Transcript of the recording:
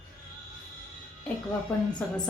Aqua पण सगळं.